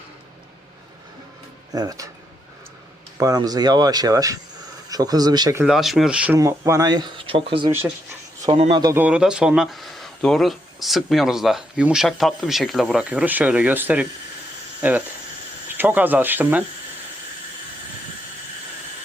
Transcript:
Evet. Barımızı yavaş yavaş, çok hızlı bir şekilde açmıyoruz şu vanayı. Çok hızlı bir şey sonuna da doğru da sonuna doğru sıkmıyoruz da. Yumuşak tatlı bir şekilde bırakıyoruz. Şöyle göstereyim. Evet. Çok az açtım ben.